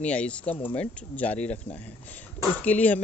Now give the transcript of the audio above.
Eyes का movement जारी रखना है। तो उसके लिए हमें।